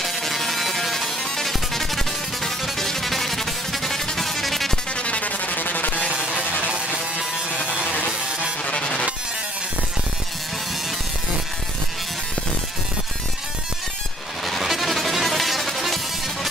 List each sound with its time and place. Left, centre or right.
0.0 s music: centre
4.9 s music: left
6.7 s music: right
7.8 s music: left
8.1 s music: right
8.6 s music: left
14.4 s music: centre